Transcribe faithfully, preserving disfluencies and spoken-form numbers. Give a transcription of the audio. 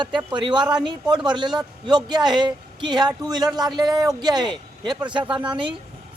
ते परिवारांनी पोट भरलेलं योग्य आहे की ह्या टू व्हीलर लागलेल्या योग्य आहे, हे प्रशासनाने.